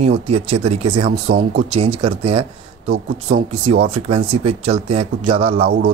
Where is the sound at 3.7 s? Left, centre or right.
Right.